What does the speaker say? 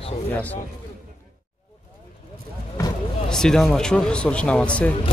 Як сол. Седан бачо, соли 93.